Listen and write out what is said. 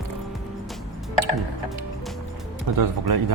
To jest w ogóle